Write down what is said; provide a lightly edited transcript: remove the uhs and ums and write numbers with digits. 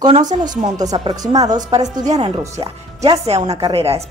Conoce los montos aproximados para estudiar en Rusia, ya sea una carrera.